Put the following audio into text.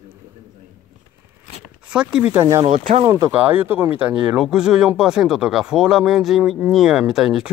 さっきみたいにキヤノンとかああいうとこみたいに64%とかフォーラムエンジニアみたいに。